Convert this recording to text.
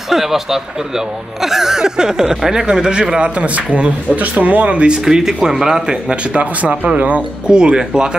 Pa ne baš tako prljavo, ono. Aj neko mi drži vrata na sekundu. Zato što moram da iskritikujem, brate, znači tako su napravili, ono, cool je, plakat.